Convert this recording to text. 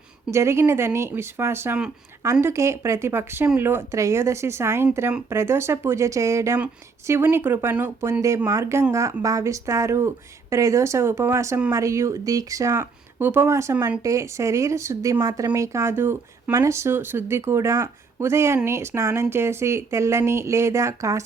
జరిగినదని విశ్వాసం. అందుకే ప్రతి పక్షంలో త్రయోదశి సాయంత్రం ప్రదోష పూజ చేయడం శివుని కృపను పొందే మార్గంగా భావిస్తారు. ప్రదోష ఉపవాసం మరియు దీక్ష. ఉపవాసం అంటే శరీర శుద్ధి మాత్రమే కాదు, మనస్సు శుద్ధి కూడా. ఉదయాన్నే స్నానం చేసి తెల్లని లేదా.